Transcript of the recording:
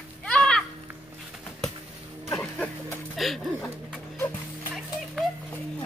Ah! I keep missing.